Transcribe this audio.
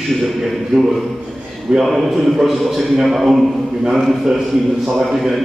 Issues that we have to deal with. We are also in the process of setting up our own Humanity First team in South Africa.